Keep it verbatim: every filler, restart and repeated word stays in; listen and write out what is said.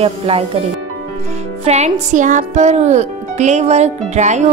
Apply करेंगे। Friends, यहाँ पर clay work dry हो।